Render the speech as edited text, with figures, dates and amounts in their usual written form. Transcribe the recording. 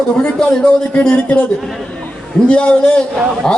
விழுக்காடு இடஒதுக்கீடு இருக்கிறது. இந்தியாவிலே.